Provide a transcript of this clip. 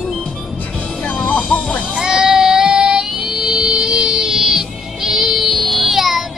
No.